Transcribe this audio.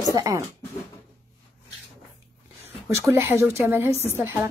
أنا. واش كل حاجة وثمنها؟ السلسلة الحلقة.